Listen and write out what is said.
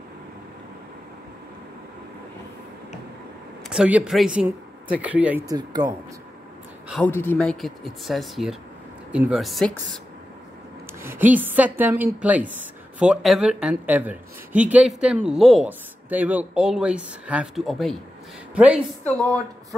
So you're praising the Creator God. How did he make it? It says here in verse 6, He set them in place forever and ever. He gave them laws they will always have to obey. Praise the Lord.